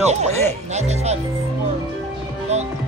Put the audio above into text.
No way. 9 5 4.